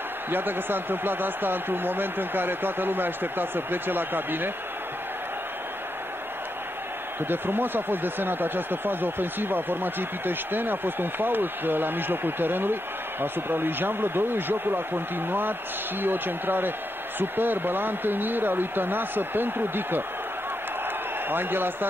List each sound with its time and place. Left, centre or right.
0.3 s speech: right
7.2 s speech: right
21.3 s speech: right